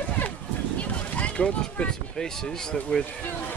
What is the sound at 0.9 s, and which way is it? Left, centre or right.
Speech, left.